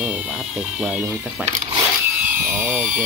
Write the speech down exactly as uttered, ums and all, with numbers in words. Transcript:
Quá tuyệt vời luôn các bạn. Ok.